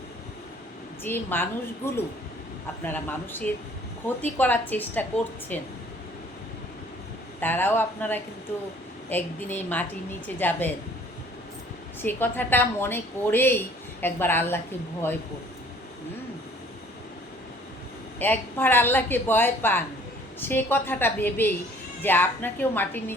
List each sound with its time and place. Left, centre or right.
1.0 s speech: centre
7.4 s speech: centre
12.0 s speech: centre
18.2 s speech: centre